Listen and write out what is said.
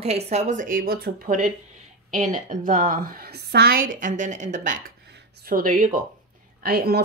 Okay, so I was able to put it in the side and then in the back. So there you go. I am